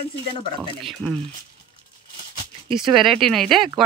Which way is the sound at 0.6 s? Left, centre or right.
Centre.